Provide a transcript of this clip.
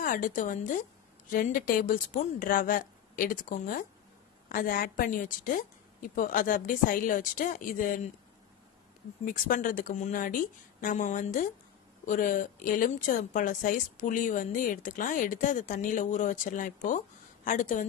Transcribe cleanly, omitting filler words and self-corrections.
அடுத்து வந்து 2 table spoon ரவை எடுத்துக்கோங்க. அதை ஆட் பண்ணி வச்சுட்டு இப்போ அதை அப்படியே சைடில் வச்சுட்டு இது மிக்ஸ் பண்ணுறதுக்கு முன்னாடி நம்ம வந்து ஒரு எலுமிச்சம்பழ சைஸ் புளி வந்து எடுத்துக்கலாம். எடுத்து அதை தண்ணியில் ஊற வச்சிடலாம். இப்போது அடுத்து வந்து.